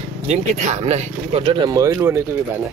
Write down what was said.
Những cái thảm này cũng còn rất là mới luôn đấy quý vị bạn này.